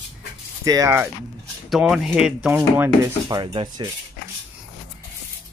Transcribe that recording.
Yeah, don't ruin this part. That's it.